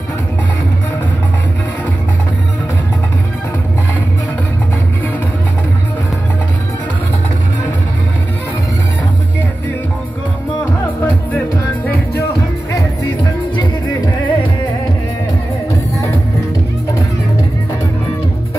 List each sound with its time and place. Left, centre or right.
13.2 s music: left